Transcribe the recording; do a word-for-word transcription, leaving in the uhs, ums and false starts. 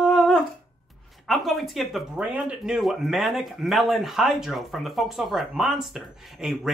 I'm going to give the brand new Manic Melon Hydro from the folks over at Monster a rating.